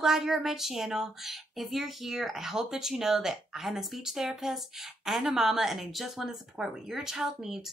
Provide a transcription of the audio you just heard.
Glad you're at my channel. If you're here, I hope that you know that I'm a speech therapist and a mama, and I just want to support what your child needs.